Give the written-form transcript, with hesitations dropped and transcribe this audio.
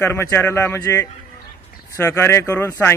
कर्मचाऱ्याला म्हणजे सहकार्य करून सांग.